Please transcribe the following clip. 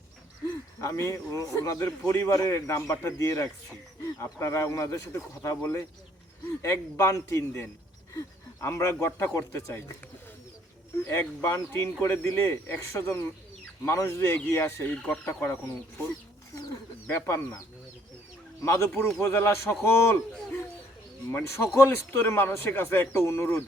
আমি ওনাদের পরিবারের নাম্বারটা দিয়ে রাখছি, আপনারা ওনাদের সাথে কথা বলে এক বান টিন দেন। আমরা গড়টা করতে চাই। এক বান টিন করে দিলে 100 জন মানুষ যদি এগিয়ে আসে, এই গড়টা করা কোনো ব্যাপার না। মাধবপুর উপজেলার সকল স্তরের মানুষের কাছে একটা অনুরোধ।